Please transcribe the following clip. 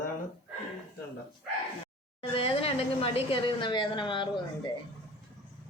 അതാണ് കണ്ടോ. വേദന ഉണ്ടെങ്കിൽ മടി കയറിയിരുന്ന വേദന മാറുമോ നിന്റെ?